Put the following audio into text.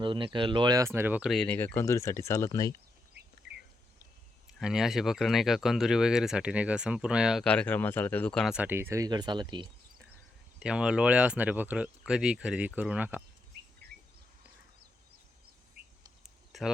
नाही का लोळ्या असणारे बकरे नाही का कंदुरीसाठी चालत नाही. आणि असे बकरं नाही का कंदुरी वगैरेसाठी नाही का संपूर्ण या कार्यक्रमात चालत, दुकानासाठी सगळीकडे चालत आहे. त्यामुळे लोळ्या असणारे बकरं कधी खरेदी करू नका. चला.